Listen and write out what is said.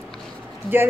Ya.